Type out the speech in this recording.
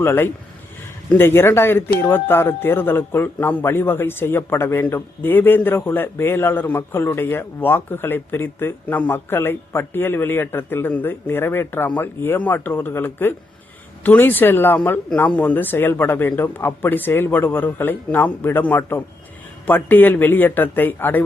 சூழலை இந்த 2026 தேர்தலுக்குள் நாம் வழிவகை செய்யப்பட வேண்டும். தேவேந்திரகுல வேளாளர் மக்களுடைய வாக்குகளை பிரித்து நம் மக்களை பட்டியல் வெளியேற்றத்திலிருந்து நிறைவேற்றாமல் ஏமாற்றுபவர்களுக்கு துணை செல்லாமல் நாம் செயல்பட வேண்டும். அப்படி செயல்படுபவர்களை நாம் விடமாட்டோம். பட்டியல் வெளியேற்றத்தை.